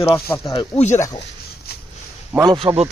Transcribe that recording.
রস পাড়তে হয়। ওই যে দেখো মানব সভ্যতা।